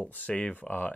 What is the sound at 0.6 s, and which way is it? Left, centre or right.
Speech, left.